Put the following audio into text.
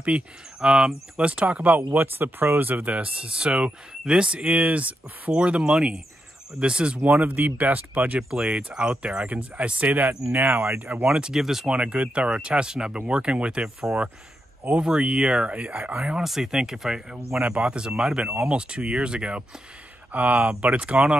Let's talk about what's the pros of this. So this is for the money. This is one of the best budget blades out there. I say that now. I wanted to give this one a good thorough test, and I've been working with it for over a year. I honestly think when I bought this, it might have been almost 2 years ago, but it's gone on.